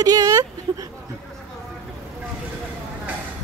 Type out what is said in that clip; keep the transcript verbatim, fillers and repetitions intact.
Dia.